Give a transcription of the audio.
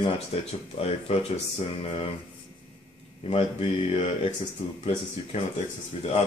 Notch that I purchased, and you might be access to places you cannot access with the